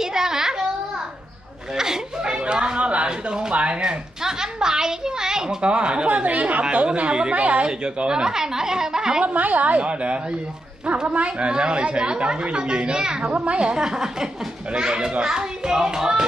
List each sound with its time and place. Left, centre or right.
0.0 s a sound: centre
1.8 s chatter: centre
3.1 s a woman's voice: right
4.2 s a sound: centre
5.7 s a woman's voice: right
9.2 s a woman's voice: right; by 16.3 s centre